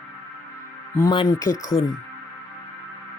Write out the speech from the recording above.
มันคือคุณ